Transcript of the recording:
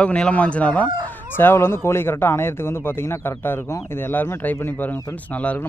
அளவுக்கு நீளமாக இருந்துச்சுன்னா தான் சேவல் வந்து கோழி கரெக்டாக அணையிறதுக்கு வந்து பார்த்திங்கன்னா கரெக்டாக இருக்கும். இது எல்லாருமே ட்ரை பண்ணி பாருங்கள் ஃப்ரெண்ட்ஸ், நல்லாயிருக்கும்.